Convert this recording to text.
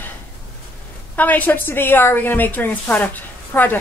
How many trips to the ER are we going to make during this project?